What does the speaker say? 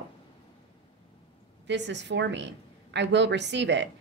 This is for me. I will receive it.